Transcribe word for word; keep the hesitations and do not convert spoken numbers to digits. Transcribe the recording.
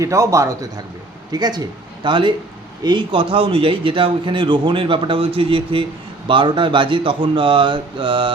সেটাও বারোতে থাকবে, ঠিক আছে? তাহলে এই কথা অনুযায়ী যেটা ওইখানে রোহনের ব্যাপারটা বলছে যে বারোটা বাজে তখন।